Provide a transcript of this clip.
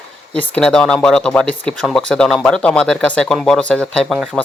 স্ক্রিনে দেওয়া নাম্বার অথবা ডিসক্রিপশন বক্সে দেওয়া নাম্বারে। তো আমাদের কাছে এখন বড় সাইজের থাই পাঙ্গাস মাছ।